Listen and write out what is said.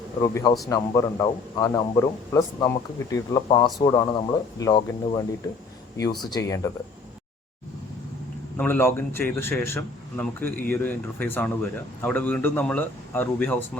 Ruby house number ഉണ്ടാവും. ആ നമ്പറും പ്ലസ് നമുക്ക് കിട്ടിയിട്ടുള്ള പാസ്വേഡാണ് നമ്മൾ ലോഗിന് വേണ്ടിയിട്ട് യൂസ് ചെയ്യേണ്ടത്. നമ്മൾ ലോഗിൻ ചെയ്ത ശേഷം നമുക്ക് ഈ ഒരു ഇന്റർഫേസ് ആണ് വരിക. അവിടെ വീണ്ടും നമ്മൾ ആ റൂബി ഹൗസ്.